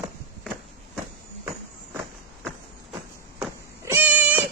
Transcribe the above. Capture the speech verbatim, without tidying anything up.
ರೀ.